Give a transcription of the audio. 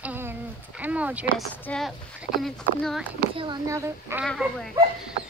And I'm all dressed up, and it's not until another hour.